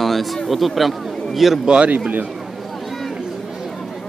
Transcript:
Вот тут прям гербарий, блин.